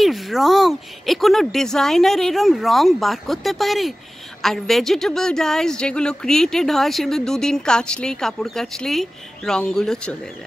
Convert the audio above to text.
রং, এ কোনো ডিজাইনার এরম রং বার করতে পারে? আর ভেজিটেবল ডাইস যেগুলো ক্রিয়েটেড হয় সেগুলো দুদিন কাচলেই, কাপড় কাচলেই রঙগুলো চলে যায়।